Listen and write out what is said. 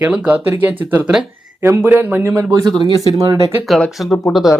കേരളം കാത്തിരിക്കാൻ ചിത്രത്തിന് എമ്പുരാൻ, മഞ്ഞുമ്മൽ ബോയ്സ് തുടങ്ങിയ സിനിമകളുടെയൊക്കെ കളക്ഷൻ റിപ്പോർട്ട്.